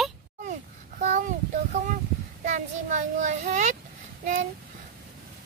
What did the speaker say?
Không, không, tớ không làm gì mọi người hết. Nên.